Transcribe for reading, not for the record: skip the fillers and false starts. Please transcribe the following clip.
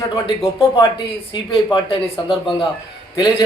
గొప్ప party CPI party అని సందర్భంగా తెలియజేస్తారు.